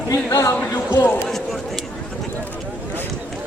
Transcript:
І нам любов.